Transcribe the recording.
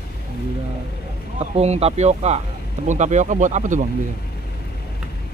Juga tepung tapioka. Tepung tapioka buat apa tuh, Bang, biasanya?